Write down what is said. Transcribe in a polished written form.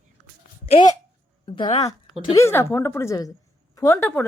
এ দাঁড়া, ঠিক না, ফোনটা পড়ে যাবে, ফোনটা পড়ে।